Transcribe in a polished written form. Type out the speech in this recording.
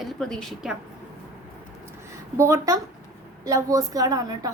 പ്രതീക്ഷിക്കാം. Bottom lovers കാർഡാണ് കേട്ടോ.